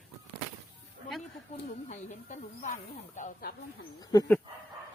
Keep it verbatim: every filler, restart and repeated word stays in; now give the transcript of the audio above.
บ่มีผู้กุนหลุมให้เห็นแต่หลุมว่างนี่หันก็เอาซับลงหัน